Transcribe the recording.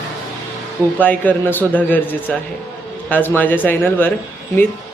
उपाय करणंसुद्धा गरजेचं आहे. आज माझ्या चॅनलवर मी.